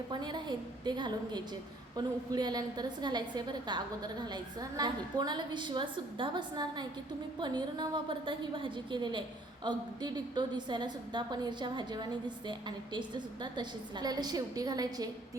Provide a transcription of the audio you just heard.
पनीर आहे ते घालून घ्यायचे, पण उकळी आल्यानंतरच घालायचे बरं का, अगोदर घालायचं नाही. कोणाला विश्वाससुद्धा बसणार नाही की तुम्ही पनीर न वापरता ही भाजी केलेली आहे. अगदी डिक्टो दिसायला सुद्धा पनीरच्या भाजीवानी दिसते आणि टेस्टसुद्धा तशीच लागते. आपल्याला शेवटी घालायचे. ती.